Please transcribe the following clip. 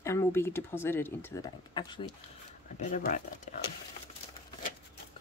And will be deposited into the bank. Actually, I better write that down.